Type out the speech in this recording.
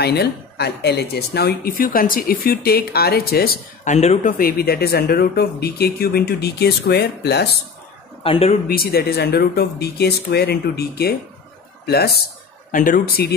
Final LHS. Now if you take RHS, under root of AB, that is under root of dk cube into dk square, plus under root BC, that is under root of dk square into dk, plus under root CD,